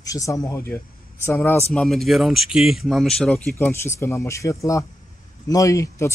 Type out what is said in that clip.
Przy samochodzie w sam raz mamy dwie rączki, mamy szeroki kąt, wszystko nam oświetla. No i to,